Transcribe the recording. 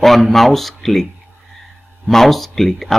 On mouse click, mouse click.